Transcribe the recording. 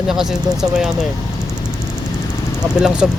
Niya kasi doon sa may ano eh. Kabilang sub.